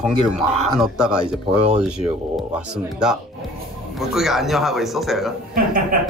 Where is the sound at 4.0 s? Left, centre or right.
Centre.